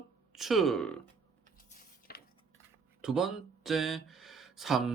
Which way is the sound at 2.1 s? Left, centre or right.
Left.